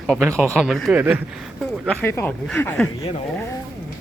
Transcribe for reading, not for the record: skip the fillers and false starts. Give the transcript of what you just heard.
ขอเป็นของขวัญวันเกิดด้วย แล้วใครสอนมึงถ่ายอย่างเงี้ยเนาะ